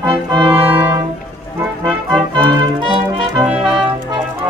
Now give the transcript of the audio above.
(no speech)